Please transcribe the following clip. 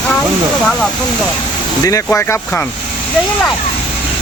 ভালো, সুন্দর। দিনে কয় কাপ খান?